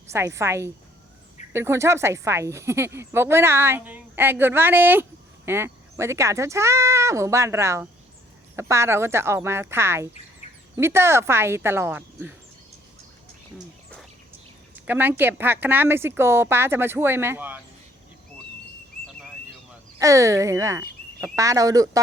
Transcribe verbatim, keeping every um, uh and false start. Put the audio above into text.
ใส่ไฟ เป็นคนชอบใส่ไฟ บอกเมื่อหน่อยเออ good morning นะบรรยากาศเช้าๆหมู่บ้านเรา แล้วป้าเราก็จะออกมาถ่ายมิเตอร์ไฟตลอดอืมกำลังเก็บผักคะน้าเม็กซิโกป้าจะมาช่วยไหม วานญี่ปุ่นชนะเยอรมัน เออ เห็นป่ะป้าป้าเราดูตอน